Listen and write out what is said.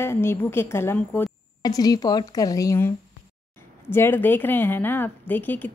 नींबू के कलम को आज रिपोर्ट कर रही हूँ। जड़ देख रहे हैं ना आप, देखिए।